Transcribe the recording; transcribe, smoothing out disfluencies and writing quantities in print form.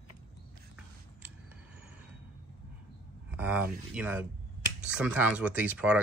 You know, sometimes with these products,